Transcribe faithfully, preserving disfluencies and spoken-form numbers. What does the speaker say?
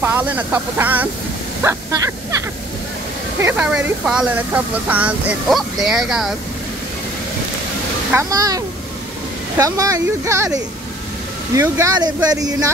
Fallen a couple times. He's already fallen a couple of times, and oh, there it goes. Come on. Come on, you got it. You got it, buddy. You're not.